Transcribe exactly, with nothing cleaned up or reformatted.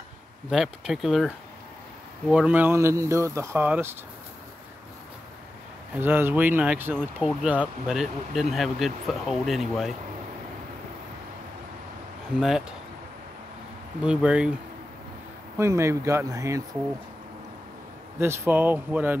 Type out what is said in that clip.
That particular watermelon didn't do it the hottest. As I was weeding, I accidentally pulled it up, but it didn't have a good foothold anyway. And that blueberry, we maybe gotten a handful. This fall, what I